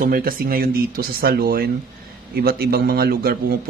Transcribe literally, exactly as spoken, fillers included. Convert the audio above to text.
Customer kasi ngayon dito sa salon, iba't ibang mga lugar pumupunta.